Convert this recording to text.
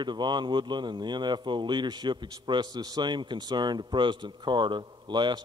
Devon Woodland and the NFO leadership expressed this same concern to President Carter last